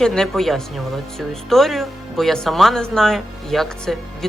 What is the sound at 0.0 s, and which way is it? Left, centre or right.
Speech, centre.